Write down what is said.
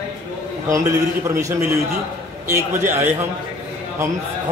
Home delivery की permission मिली हुई थी। 1 बजे आए हम।